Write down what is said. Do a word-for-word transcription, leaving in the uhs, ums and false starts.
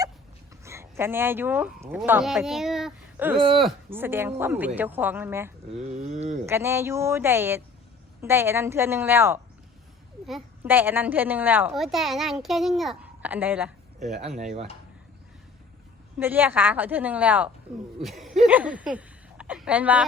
ก็แน่อยู่ โอ้ ตอบไป เออ เออ แสดงความเป็นเจ้าของเลยแหม เออ ก็แน่อยู่ได้ได้อันนั้นเทื่อนึงแล้ว ได้อันนั้นเทื่อนึงแล้ว โอ้แต่อันนั้นแค่นึงเหรอ อันใดล่ะ เอออันไหนวะ ได้เรียกขาเขาเทื่อนึงแล้วแม่นบ่